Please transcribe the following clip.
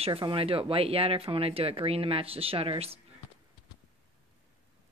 Sure if I want to do it white yet or if I want to do it green to match the shutters.